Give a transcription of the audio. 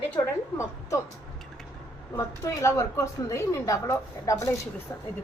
చూడండి, మొత్తం మొత్తం ఇలా వర్క్ వస్తుంది. నేను డబల్ డబల్ వేసి చూపిస్తాను. ఇది.